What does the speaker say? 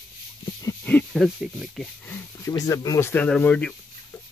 Eu sei como é que é. Deixa eu ver se tá mostrando, ela mordeu.